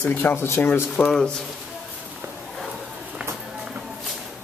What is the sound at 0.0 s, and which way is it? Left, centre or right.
Speech, left.